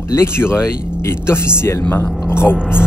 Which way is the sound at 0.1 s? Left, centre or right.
Left.